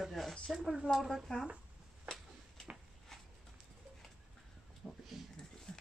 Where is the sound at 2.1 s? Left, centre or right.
Centre.